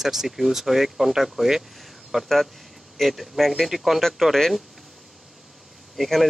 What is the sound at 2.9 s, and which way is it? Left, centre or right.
Speech, centre.